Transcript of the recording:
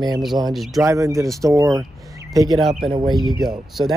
Amazon. Just drive into the store, pick it up, and away you go. So